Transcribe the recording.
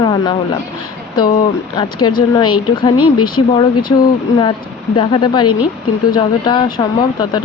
রওনা হলাম। তো আজকের জন্য এইটুখানি, বেশি বড় কিছু দেখাতে পারিনি, কিন্তু যতটা সম্ভব ততটা।